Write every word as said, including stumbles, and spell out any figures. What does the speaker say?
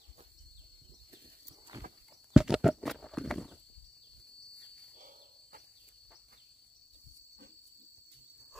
(no speech)